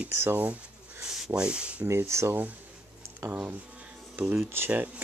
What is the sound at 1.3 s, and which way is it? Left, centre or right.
Speech, right.